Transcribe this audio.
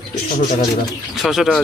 600 টাকা জোড়া। 600 টাকা।